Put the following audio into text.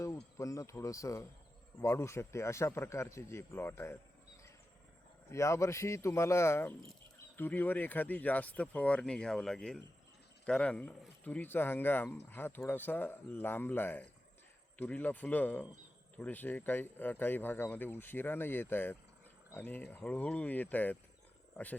उत्पन्न थोडंसं वाढू शकते अशा प्रकारचे जे प्लॉट आहेत. यावर्षी तुम्हाला तुरीवर एखादी जास्त फवारणी घ्यावं लागेल, कारण तुरीचा हंगाम हा थोडासा लांबला आहे. तुरीला फुलं थोडेसे काही काही भागामध्ये उशिरानं येत आहेत आणि हळूहळू येत आहेत. अशा.